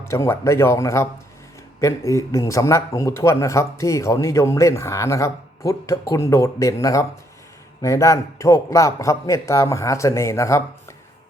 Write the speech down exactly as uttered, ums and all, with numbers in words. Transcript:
จังหวัดระยองนะครับ เป็นอีกหนึ่งสำนักหลวงปู่ทวดนะครับ ที่เขานิยมเล่นหานะครับ พุทธคุณโดดเด่นนะครับ ในด้านโชคลาภครับเมตตามหาเสน่ห์นะครับ